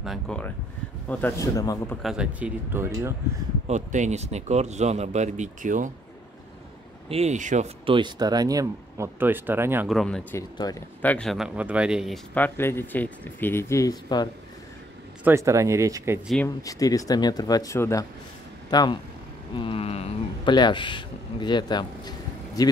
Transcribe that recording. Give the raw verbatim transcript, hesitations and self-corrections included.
На горы. Вот отсюда могу показать территорию. Вот теннисный корт, зона барбекю. И еще в той стороне, вот той стороне огромная территория. Также на, во дворе есть парк для детей, впереди есть парк. С той стороны речка Дим, четыреста метров отсюда. Там м-м, пляж где-то.